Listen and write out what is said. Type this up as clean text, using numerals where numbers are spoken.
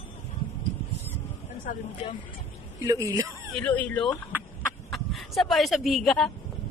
Ano sabi mo dyan? Iloilo. Iloilo? Sa bahay sa Biga.